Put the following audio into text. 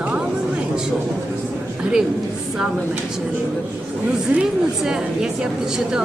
Саме менше гривню, саме менше гривню. Ну, з гривню це, як я підсчитала,